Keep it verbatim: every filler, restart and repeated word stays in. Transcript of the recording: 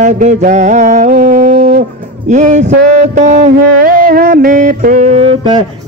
जाओ, यीशु कहे हमें पुकार।